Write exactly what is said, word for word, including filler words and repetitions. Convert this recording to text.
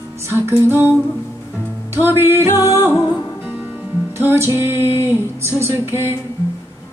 柵の扉を閉じ続け。